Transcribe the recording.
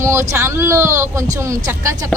ఛానల్లో కొంచెం చక్కా చక్క.